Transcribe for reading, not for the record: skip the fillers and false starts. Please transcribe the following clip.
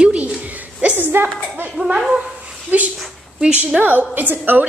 Beauty. This is not. Remember, we should know it's an old.